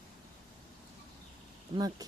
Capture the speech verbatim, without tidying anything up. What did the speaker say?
На.